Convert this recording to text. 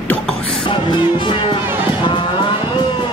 Tokos.